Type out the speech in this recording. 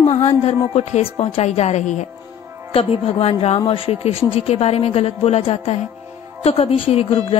महान धर्मों को ठेस पहुंचाई जा रही है। कभी भगवान राम और श्री कृष्ण जी के बारे में गलत बोला जाता है, तो कभी श्री गुरु।